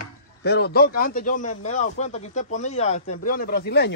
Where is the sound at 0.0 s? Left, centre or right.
Left.